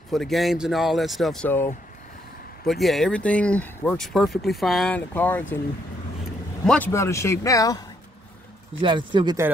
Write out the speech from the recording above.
for the games and all that stuff. So, but yeah, everything works perfectly fine. The car is in much better shape now. You got to still get that.